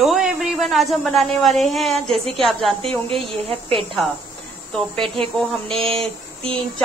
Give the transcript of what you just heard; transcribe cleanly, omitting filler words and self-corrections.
Hello everyone, आज हम बनाने वाले हैं, जैसे कि आप जानते ही होंगे, ये है पेठा। तो पेठे को हमने 3-4